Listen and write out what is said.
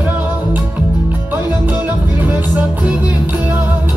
Bailando la firmeza te desear.